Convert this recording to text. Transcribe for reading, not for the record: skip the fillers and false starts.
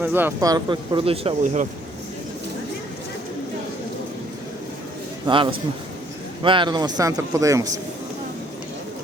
Зараз пару кроків пройдуть, ще будуть грати. Зараз ми вернемось в центр, подивимося.